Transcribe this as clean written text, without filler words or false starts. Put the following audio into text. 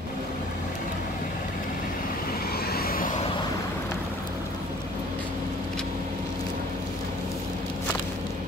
(no speech)